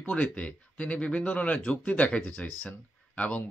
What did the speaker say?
বিপরীতে তিনি বিভিন্ন ধরনের যুক্তি দেখাইতে চাইছেন এবং।